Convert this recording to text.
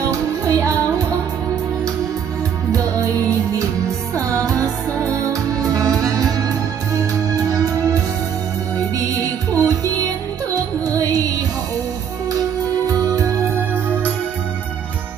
Hơi áo ấm gợi niềm xa xăm. Người đi khu chiến thương người hậu phương.